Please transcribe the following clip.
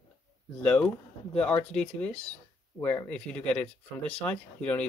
low the R2-D2 is, where if you look at it from this side, you don't